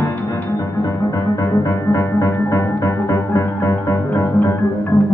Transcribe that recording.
(no speech)